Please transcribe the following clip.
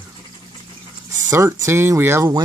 13, we have a winner.